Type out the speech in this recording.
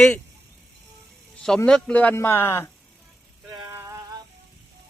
สมนึกเรือนมา ครับ